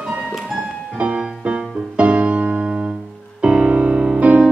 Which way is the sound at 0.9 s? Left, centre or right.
Right.